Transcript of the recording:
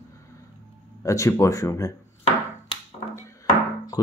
अच्छी परफ्यूम है।